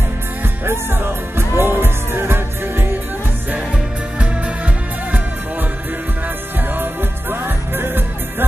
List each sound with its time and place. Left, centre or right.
0.7 s music: right
6.8 s music: right